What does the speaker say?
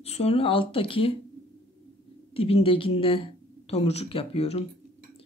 Sonra alttaki dibindekinde tomurcuk yapıyorum.